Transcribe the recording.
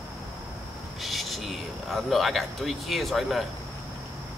Shit, I know I got 3 kids right now.